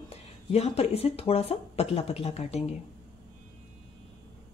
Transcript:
यहाँ पर इसे थोड़ा सा पतला पतला काटेंगे।